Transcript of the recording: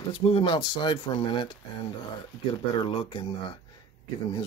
Let's move him outside for a minute and get a better look and give him his